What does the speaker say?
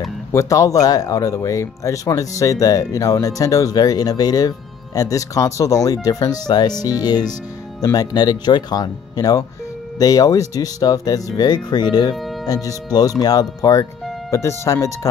With all that out of the way, I just wanted to say that, you know, Nintendo is very innovative, and this console, the only difference that I see is the magnetic Joy-Con, you know? They always do stuff that's very creative and just blows me out of the park, but this time it's kind